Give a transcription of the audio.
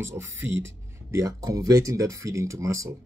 Of feed, they are converting that feed into muscle.